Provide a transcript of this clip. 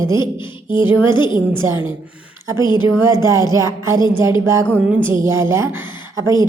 20 ഇഞ്ചാണ്. അപ്പോൾ 20.5, അര ഇഞ്ച് അടിഭാഗം ഒന്നും ചെയ്യാല. അപ്പോൾ.